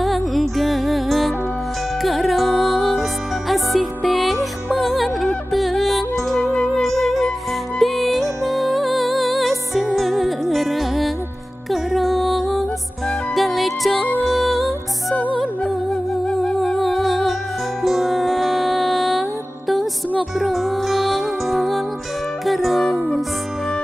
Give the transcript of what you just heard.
Anggang karaos asih teh manteng dina serat karaos galecok sono waktos ngobrol karaos.